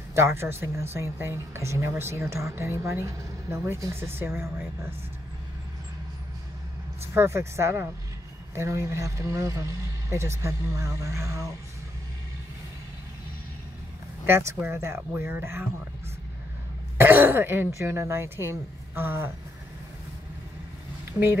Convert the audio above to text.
Doctors think the same thing because you never see her talk to anybody. Nobody thinks a serial rapist. It's a perfect setup. They don't even have to move him. They just pimp him out of their house. That's where that weird Alex in June of 19 meeting.